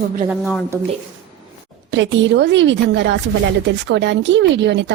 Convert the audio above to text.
శుభప్రదంగా ఉంటుంది. ప్రతిరోజు ఈ విధంగా రాశి ఫలాలు తెలుసుకోవడానికి వీడియోని.